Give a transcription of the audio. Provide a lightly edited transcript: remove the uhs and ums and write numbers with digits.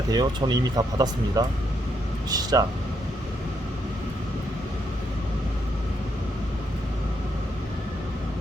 돼요. 저는 이미 다 받았습니다. 시작.